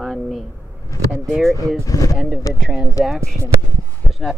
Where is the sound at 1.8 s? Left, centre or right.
Left.